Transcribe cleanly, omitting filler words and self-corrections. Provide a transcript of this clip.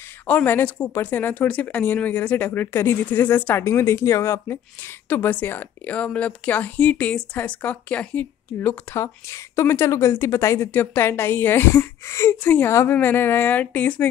और मैंने इसको ऊपर से ना थोड़ी सी अनियन वगैरह से डेकोरेट कर ही दी थी, जैसे स्टार्टिंग में देख लिया होगा आपने। तो बस यार मतलब क्या ही टेस्ट था इसका, क्या ही लुक था। तो मैं चलो गलती बता ही देती हूँ, अब तो एंड I है। तो यहाँ पे मैंने ना यार टेस्ट में।